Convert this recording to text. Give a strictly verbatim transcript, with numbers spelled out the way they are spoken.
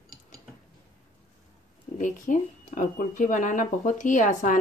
देखिए, और कुल्फ़ी बनाना बहुत ही आसान।